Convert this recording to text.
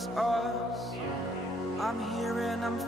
Us. I'm here and I'm.